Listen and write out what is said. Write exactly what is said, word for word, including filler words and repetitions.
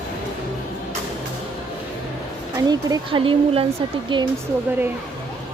आणि इकडे खाली मुलांसाठी गेम्स वगैरे.